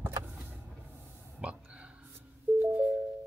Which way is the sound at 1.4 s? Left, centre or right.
Centre.